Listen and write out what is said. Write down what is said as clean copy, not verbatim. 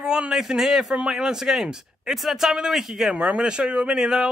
Everyone, Nathan here from Mighty Lancer Games. It's that time of the week again where I'm going to show you a mini that I